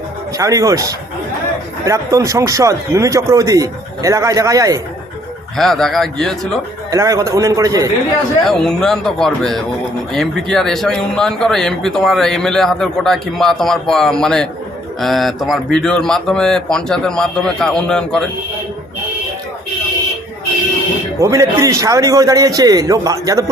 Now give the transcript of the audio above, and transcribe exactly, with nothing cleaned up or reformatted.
সায়নী ঘোষ, প্রাক্তন সংসদ মিমি চক্রবর্তী এলাকায় দেখা যায়? হ্যাঁ, দেখা গিয়েছিল। এলাকায় কত উন্নয়ন করেছে? হ্যাঁ, উন্নয়ন তো করবে। এমপি কি আর এসে উন্নয়ন করে? এমপি তোমার এমএলএ হাতের কোটা কিংবা তোমার প- মানে আহ, তোমার বিডিওর মাধ্যমে, পঞ্চায়েতের মাধ্যমে কা- উন্নয়ন করে। অভিনেত্রী সায়নী ঘোষ দাঁড়িয়েছে লোক যাদবপুর।